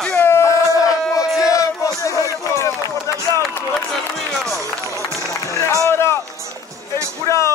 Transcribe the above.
¡Tiempo! ¡Tiempo! ¡Tiempo! ¡Fuerte aplauso! Ahora, el jurado.